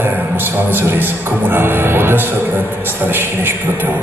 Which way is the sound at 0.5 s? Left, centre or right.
Right.